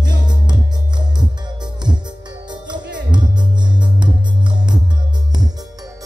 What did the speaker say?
Yo. Oke.